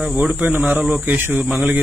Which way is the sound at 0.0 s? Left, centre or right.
Centre.